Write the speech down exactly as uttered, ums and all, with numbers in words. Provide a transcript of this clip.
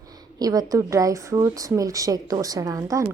ಇವತ್ತು dry fruits milk shake ತೋರಿಸೋಣ ಅಂತ.